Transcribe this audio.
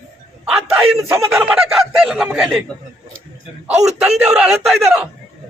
ಆ ತಾಯಿನ ಸಮಾಧಾನ ಮಾಡಕ್ ಆಗ್ತಾ ಇಲ್ಲ ನಮ್ಮ ಕೈಲಿ. ಅವ್ರ ತಂದೆಯವರು ಅಳ್ತಾ ಇದಾರ.